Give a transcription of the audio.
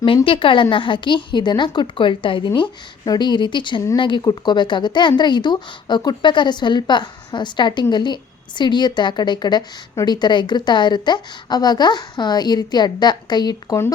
ಮೆಂತ್ಯಕಾಳನ್ನು ಹಾಕಿ ಇದನ್ನು ಕುಟ್ಕೊಳ್ತಾ ಇದ್ದೀನಿ. ನೋಡಿ, ಈ ರೀತಿ ಚೆನ್ನಾಗಿ ಕುಟ್ಕೋಬೇಕಾಗುತ್ತೆ. ಅಂದರೆ ಇದು ಕುಟ್ಬೇಕಾದ್ರೆ ಸ್ವಲ್ಪ ಸ್ಟಾರ್ಟಿಂಗಲ್ಲಿ ಸಿಡಿಯುತ್ತೆ ಆ ಕಡೆ ಈ ಕಡೆ. ನೋಡಿ, ಈ ಥರ ಎಗ್ರುತ್ತಾ ಇರುತ್ತೆ. ಆವಾಗ ಈ ರೀತಿ ಅಡ್ಡ ಕೈ ಇಟ್ಕೊಂಡು.